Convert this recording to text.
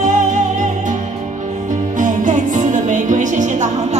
哎，带刺的玫瑰，谢谢导航。